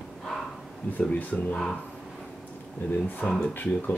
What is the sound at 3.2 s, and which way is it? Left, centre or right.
Speech, centre.